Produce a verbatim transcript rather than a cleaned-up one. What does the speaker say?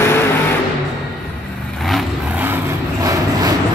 (no speech)